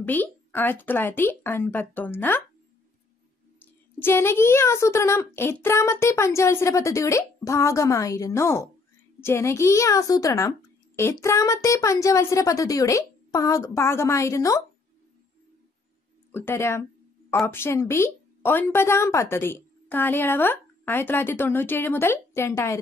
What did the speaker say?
B 1951. ജനകീയ ആസൂത്രണം എത്രാമത്തെ പഞ്ചവത്സര പദ്ധതിയുടെ ഭാഗമായിരുന്നു? ജനകീയ ആസൂത്രണം എത്രാമത്തെ പഞ്ചവത്സര പദ്ധതിയുടെ ഭാഗമായിരുന്നു? ഉത്തരം ഓപ്ഷൻ ബി ഒൻപതാം പദ്ധതി. കാലയളവ് 1997 മുതൽ 2000.